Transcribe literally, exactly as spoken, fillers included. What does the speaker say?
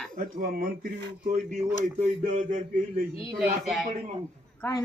અથવા મંત્રી કોઈ બી હોય તો એ દસ હજાર રૂપિયા ઈ લઈ જાય, તો ઈ લઈ જાય. લાખ રૂપિયામાં શું થાય? કાંઈ.